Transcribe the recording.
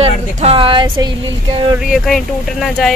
था ऐसे ही मिल के, और ये कहीं टूट ना जाए।